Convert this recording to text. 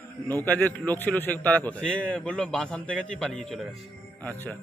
নৌকা যে লোক ছিল সে তারা কোথায়? সে বললো বাঁশ আনতে গেছি, পালিয়ে চলে গেছে। আচ্ছা।